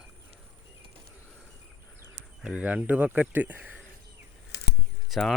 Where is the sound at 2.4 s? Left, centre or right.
Centre.